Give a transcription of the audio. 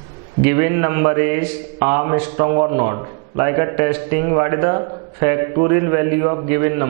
Given number is Armstrong or not. Like a testing what is the factorial value of given number.